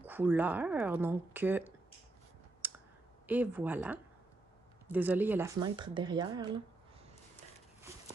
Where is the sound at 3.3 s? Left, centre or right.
Centre.